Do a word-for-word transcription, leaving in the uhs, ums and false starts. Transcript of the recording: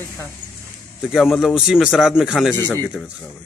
था। तो क्या मतलब उसी में श्राद्ध में खाने से सबकी तबीयत खराब हुई?